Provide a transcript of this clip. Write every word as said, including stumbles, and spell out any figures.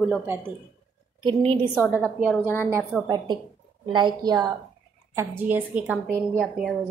Tubulopathy, kidney disorder appear हो जाना, नेफ्रोपैथिक like या F G S की कंप्लेन भी अपीयर हो।